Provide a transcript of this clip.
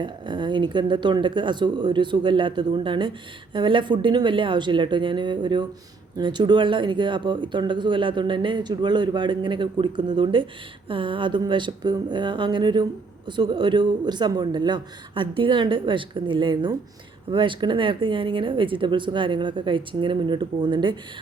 എനിക്കെന്താ തൊണ്ടക്ക് ഒരു സുഖമില്ലാത്തത് കൊണ്ടാണ് വല്ല ഫുഡിനും വലിയ ആവശ്യമില്ല കേട്ടോ. ഞാൻ ഒരു ചുടുവെള്ളം എനിക്ക് അപ്പോൾ തൊണ്ടക്ക് സുഖമില്ലാത്തതുകൊണ്ട് തന്നെ ചുടുവെള്ളം ഒരുപാട് ഇങ്ങനെയൊക്കെ കുടിക്കുന്നത് കൊണ്ട് അതും വിശപ്പും അങ്ങനെ ഒരു ഒരു സംഭവം ഉണ്ടല്ലോ, അധികം കണ്ട് വിശക്കുന്നില്ലായിരുന്നു. അപ്പോൾ വിശക്കണ നേരത്തെ ഞാനിങ്ങനെ വെജിറ്റബിൾസും കാര്യങ്ങളൊക്കെ കഴിച്ചിങ്ങനെ മുന്നോട്ട് പോകുന്നുണ്ട്.